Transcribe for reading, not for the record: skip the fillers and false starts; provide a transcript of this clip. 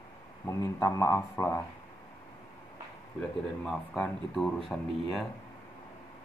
Meminta maaflah. Bila tidak dimaafkan, itu urusan dia.